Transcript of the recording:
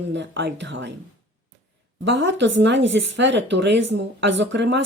Альтгайм. Багато знань зі сфери туризму, а зокрема